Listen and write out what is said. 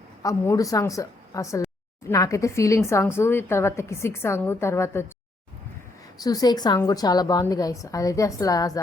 ఆ మూడు సాంగ్స్ అసలు నాకైతే ఫీలింగ్ సాంగ్స్, తర్వాత కిసిక్ సాంగ్, తర్వాత సూసేక్ సాంగ్ కూడా చాలా బాగుంది గైస్. అదైతే అసలు.